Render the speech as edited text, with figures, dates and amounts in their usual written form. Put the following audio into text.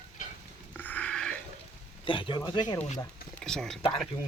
त्या ह्याच्यावर बाजू काय रे? कशावर? तार ठेवून.